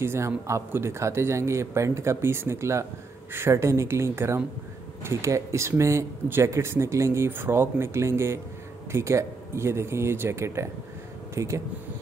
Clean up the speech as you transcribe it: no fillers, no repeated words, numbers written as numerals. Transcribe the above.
चीज़ें हम आपको दिखाते जाएंगे। ये पैंट का पीस निकला, शर्टें निकली गर्म, ठीक है। इसमें जैकेट्स निकलेंगी, फ्रॉक निकलेंगे, ठीक है। ये देखें, ये जैकेट है, ठीक है।